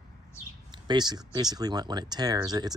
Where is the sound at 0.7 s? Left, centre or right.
Centre.